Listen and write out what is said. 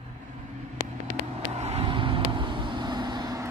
(no speech)